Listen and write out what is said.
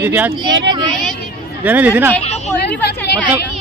दी थी आज? देने दी थी ना, मतलब।